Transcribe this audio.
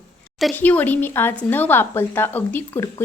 तर ही वडी मी आज न वापलता अगदी कुरकुरीत.